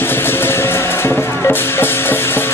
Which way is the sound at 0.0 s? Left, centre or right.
Left.